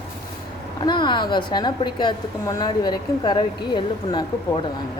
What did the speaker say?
ஆனால் செனை பிடிக்காததுக்கு முன்னாடி வரைக்கும் கறவைக்கு எள்ளு புண்ணாக்கு போடலாங்க.